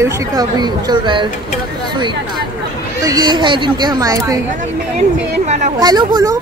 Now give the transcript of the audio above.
आयुषी का भी चल रहा है स्वीट। तो ये है जिनके हम आए थे। मेन वाला। हेलो बोलो।